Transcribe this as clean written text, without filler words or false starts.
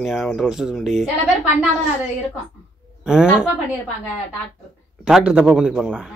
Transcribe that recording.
1.5 வருஷத்துக்கு முன்னாடி. சில பேர் பண்ணாலும் அது இருக்கும். தப்பா பண்ணிருப்பாங்க டாக்டர். டாக்டர் தப்பாக பண்ணியிருப்பாங்களா?